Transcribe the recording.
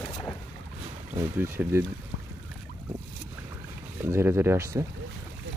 দুই সাইড দিয়ে ঝেড়ে ঝেড়ে আসছে।